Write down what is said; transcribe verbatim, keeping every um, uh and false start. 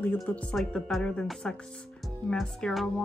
It looks like the Better Than Sex mascara one.